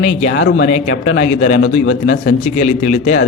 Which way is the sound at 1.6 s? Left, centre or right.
Left.